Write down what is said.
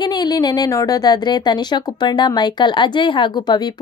ಇಲ್ಲಿ ನೆನೆ ನೋಡೋದಾದ್ರೆ ತನಿಷಾ ಕುಪ್ಪಂಡ, ಮೈಕಲ್ ಅಜಯ್ ಹಾಗೂ ಪವಿ.